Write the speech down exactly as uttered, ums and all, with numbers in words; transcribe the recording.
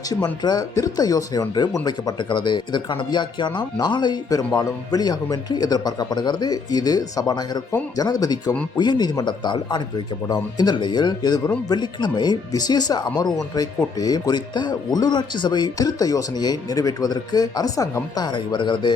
மன்ற திருத்த யோசனை ஒன்று முன்வைக்கப்பட்டிருக்கிறது. இதற்கான வியாக்கியானம் நாளை பெரும்பாலும் வெளியாகும் என்று எதிர்பார்க்கப்படுகிறது. இது சபாநாயகருக்கும் ஜனாதிபதிக்கும் உயர் நீதிமன்றத்தால் அனுப்பி வைக்கப்படும். இந்த நிலையில் எதிர்வரும் வெள்ளிக்கிழமை விசேஷ அமர்வு ஒன்றை கூட்டி குறித்த உள்ளூராட்சி சபை திருத்த யோசனையை நிறைவேற்றுவதற்கு அரசாங்கம் தயாராகி வருகிறது.